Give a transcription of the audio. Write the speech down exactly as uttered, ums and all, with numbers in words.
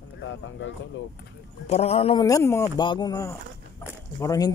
Natatanggal to, loob. Parang ano naman yan, mga bago na. Parang hindi.